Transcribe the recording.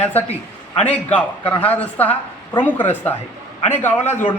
यासाठी अनेक गाव, कारण हा रस्ता हा प्रमुख रस्ता आहे, अनेक गावाला जोडणार.